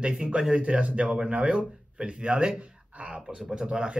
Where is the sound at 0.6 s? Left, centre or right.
Right.